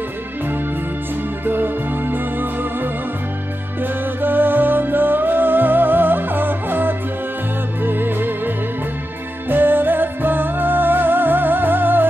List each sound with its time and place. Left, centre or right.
1.4 s music: right
4.2 s music: right
9.5 s music: right